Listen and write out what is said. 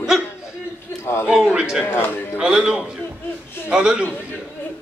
Glory to God. Hallelujah. Hallelujah.